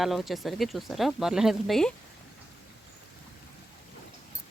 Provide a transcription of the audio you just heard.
వచ్చేసరికి చూసారా బర్రెలు అనేది ఉన్నాయి.